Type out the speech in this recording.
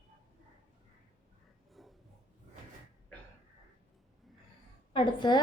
അടുത്തത്.